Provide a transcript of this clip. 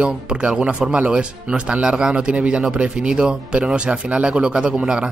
Porque de alguna forma lo es. No es tan larga, no tiene villano predefinido, pero no sé, al final la he colocado como una gran.